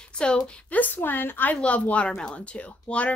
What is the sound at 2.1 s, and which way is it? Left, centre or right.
Speech, left.